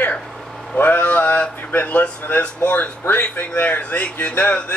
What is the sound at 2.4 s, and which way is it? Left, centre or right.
Speech, left.